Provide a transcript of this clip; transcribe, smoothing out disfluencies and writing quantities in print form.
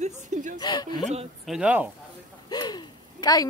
სინჯავს ხედავ? კაი.